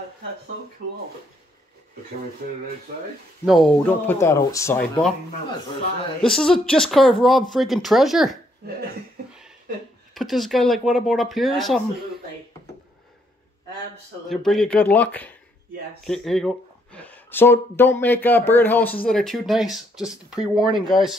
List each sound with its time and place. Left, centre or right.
3.4 s speech: centre
6.2 s speech: centre
10.1 s speech: centre
14.3 s speech: centre